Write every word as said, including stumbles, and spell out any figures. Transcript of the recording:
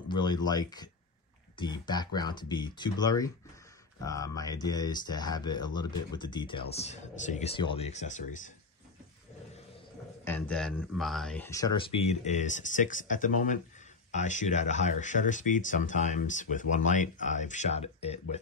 Really like the background to be too blurry. Uh, my idea is to have it a little bit with the details so you can see all the accessories. And then my shutter speed is six at the moment. I shoot at a higher shutter speed. Sometimes with one light. I've shot it with